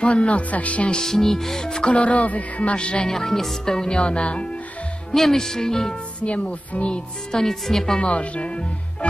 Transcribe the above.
Po nocach się śni, w kolorowych marzeniach niespełniona. Nie myśl nic, nie mów nic, to nic nie pomoże.